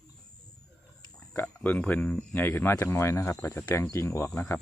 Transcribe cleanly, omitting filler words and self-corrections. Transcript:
ก็เบิ่งเพิ่นใหญ่ขึ้นมาจักหน่อยนะครับ ก็จะแต่งกิ่งออกนะครับ